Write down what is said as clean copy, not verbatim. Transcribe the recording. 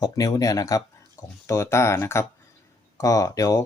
6 นิ้วเนี่ยนะครับของ Toyota นะครับ ก็เดี๋ยว